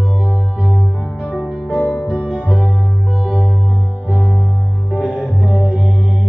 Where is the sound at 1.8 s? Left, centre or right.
Left.